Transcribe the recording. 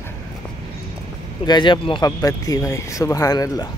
गजब मोहब्बत थी भाई, सुबहान अल्लाह।